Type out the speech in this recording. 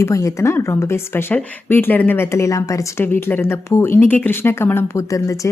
தீபம் ஏற்றுனா ரொம்பவே ஸ்பெஷல். வீட்டில் இருந்து வெத்தலையெல்லாம் பறிச்சுட்டு வீட்டில் இருந்த பூ, இன்றைக்கி கிருஷ்ண கமலம் பூத்து இருந்துச்சு.